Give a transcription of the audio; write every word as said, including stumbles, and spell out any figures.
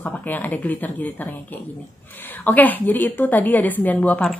Pakai yang ada glitter-glitternya kayak gini. Oke, jadi itu tadi ada sembilan buah parfum.